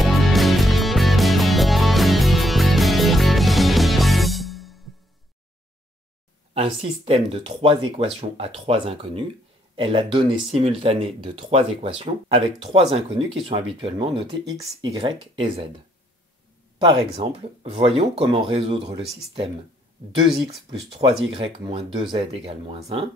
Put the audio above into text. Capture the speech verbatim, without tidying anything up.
Un système de trois équations à trois inconnues est la donnée simultanée de trois équations avec trois inconnues qui sont habituellement notées x, y et z. Par exemple, voyons comment résoudre le système deux x plus trois y moins deux z égale moins un.